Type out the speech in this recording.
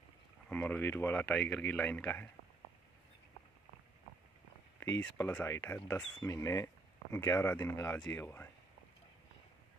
अमरवीर वाला टाइगर की लाइन का है। 30 प्लस हाइट है, 10 महीने 11 दिन का आज ये हुआ है।